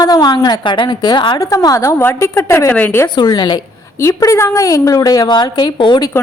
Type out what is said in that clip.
மாதம் வாங்கின கடனுக்கு அடுத்த மாதம் வட்டி கட்ட வேண்டிய சூழ்நிலை. இப்படிதாங்க எங்களுடைய வாழ்க்கை.